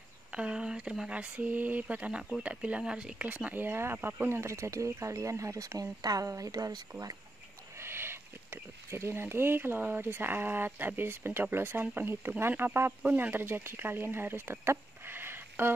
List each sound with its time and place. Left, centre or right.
0.3 s speech: centre; by 6.8 s right
7.8 s speech: right